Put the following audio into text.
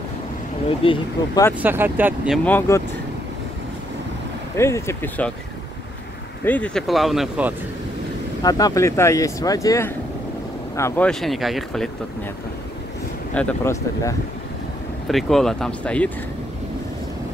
Люди купаться хотят, не могут. Видите песок? Видите плавный вход? Одна плита есть в воде, а больше никаких плит тут нету. Это просто для прикола там стоит.